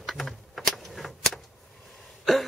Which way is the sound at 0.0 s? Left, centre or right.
Centre.